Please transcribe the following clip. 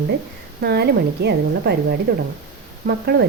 4 മണിക്ക് അതിനുള്ള പരിപാടി തുടങ്ങും. മക്കൾ.